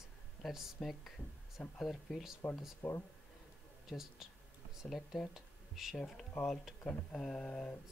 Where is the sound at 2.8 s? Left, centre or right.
Centre.